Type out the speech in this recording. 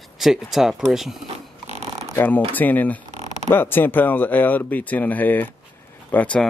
Check the tire pressure. Got them on 10 and about 10 pounds of air. It'll be 10 and a half by the time.